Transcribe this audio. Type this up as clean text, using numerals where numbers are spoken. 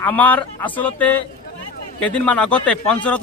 আমাৰ আচলতে কেইদিনমান আগতে পঞ্চৰত্ন।